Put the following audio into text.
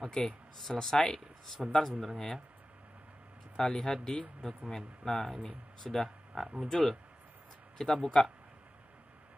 Oke, selesai sebentar sebenarnya ya. Kita lihat di dokumen. Nah, ini sudah muncul. Kita buka.